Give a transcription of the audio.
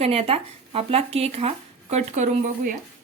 आणि आता आपला केक हा कट करून बघूया.